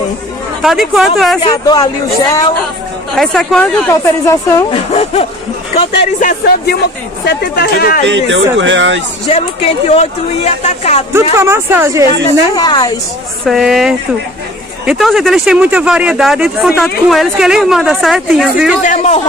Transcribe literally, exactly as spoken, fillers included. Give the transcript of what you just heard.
Tá de quanto essa? Ali o gel. Essa é quanto? Cauterização? Cauterização de uma setenta reais. Gelo quente é oito reais. Gelo quente oito e atacado. né? Tudo pra massagem esses, né? Reais. Certo. Então, gente, eles têm muita variedade. Entre em contato com eles que eles mandam certinho, viu? Se tiver.